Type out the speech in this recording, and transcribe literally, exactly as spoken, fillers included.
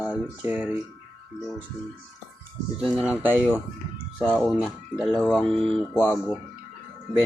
Cherry blossom. Dito na lang tayo sa una, dalawang kwago.